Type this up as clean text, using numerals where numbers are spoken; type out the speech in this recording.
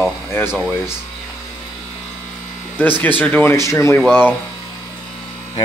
As always. Discus are doing extremely well.